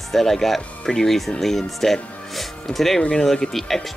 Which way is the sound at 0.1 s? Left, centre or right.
Centre.